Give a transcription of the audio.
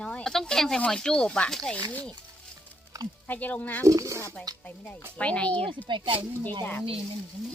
ต้องแกงใส่หอยจูบอ่ะ ใส่นี่ ใครจะลงน้ำพี่พาไป ไปไม่ได้ ไปไหนอีก สิไปไกลนี่ เจ๊ดาบ นี่